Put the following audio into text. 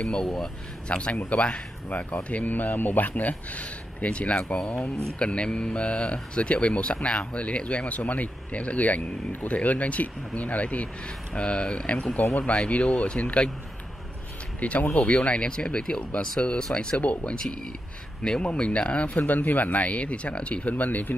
Màu xám xanh 1K3 và có thêm màu bạc nữa. Thì anh chị nào có cần em giới thiệu về màu sắc nào có thể liên hệ giúp em vào số màn hình thì em sẽ gửi ảnh cụ thể hơn cho anh chị, hoặc như nào đấy thì em cũng có một vài video ở trên kênh. Thì trong khuôn khổ video này thì em sẽ giới thiệu và so sánh sơ bộ của anh chị. Nếu mà mình đã phân vân phiên bản này ấy, thì chắc là chỉ phân vân đến phiên